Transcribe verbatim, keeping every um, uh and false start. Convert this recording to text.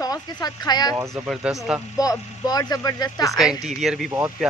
Sauce के साथ खाया, बहुत ज़बरदस्त था, बहुत ज़बरदस्त था। इसका इंटीरियर भी बहुत प्यारा।